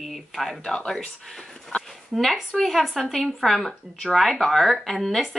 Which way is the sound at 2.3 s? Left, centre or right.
Centre.